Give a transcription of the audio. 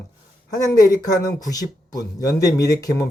한양대 에리카는 90분, 연대 미래캠은